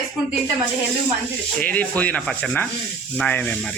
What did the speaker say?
వేసుకుని తింటే మంచి హెల్త్ మంచిది. ఏది పుదీనా పచ్చన్నా? నాయమే మరి.